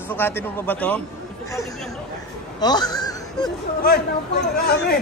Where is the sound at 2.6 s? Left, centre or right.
Centre.